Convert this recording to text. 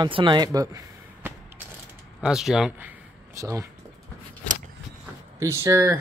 Tonight, but that's junk. So be sure.